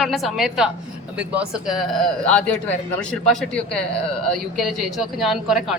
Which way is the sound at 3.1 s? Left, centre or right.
Centre.